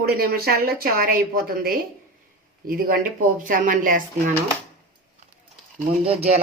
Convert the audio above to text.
3 నిమిషాల్లో చారు అయిపోతుంది. ఇదిగోండి పోపు సామాన్లు వేస్తున్నాను. ముందు.